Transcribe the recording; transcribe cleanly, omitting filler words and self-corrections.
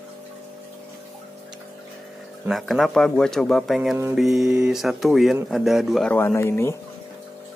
Nah, kenapa gua coba pengen disatuin ada dua arwana ini?